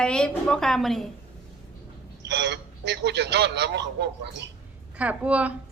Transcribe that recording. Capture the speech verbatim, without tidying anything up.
บ่ค่ะมื้อนี้ เออมีคู่จันทร์แล้วมาเขาความฝัน ค่ะปู่